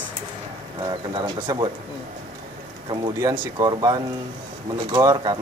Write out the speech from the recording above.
Kendaraan tersebut. Kemudian si korban menegur.